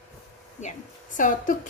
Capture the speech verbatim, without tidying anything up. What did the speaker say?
Yan. So, to